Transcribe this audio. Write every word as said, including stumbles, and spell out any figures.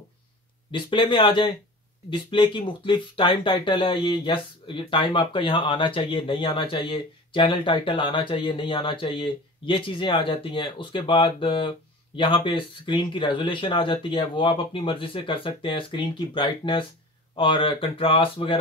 Display में आ जाए, display की मुख्तलिफ टाइम टाइटल है, ये यस ये टाइम आपका यहाँ आना चाहिए, नहीं आना चाहिए, चैनल टाइटल आना चाहिए, नहीं आना चाहिए, ये चीज़ें आ जाती हैं। उसके बाद यहाँ पे स्क्रीन की रेजोल्यूशन आ जाती है, वो आप अपनी मर्जी से कर सकते हैं। स्क्रीन की ब्राइटनेस और कंट्रास्ट वगैरह।